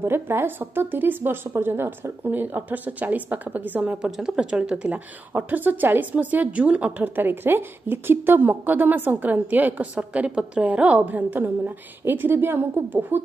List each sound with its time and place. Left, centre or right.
0.0 s a woman's voice: right
4.0 s a woman's voice: centre; by 13.2 s right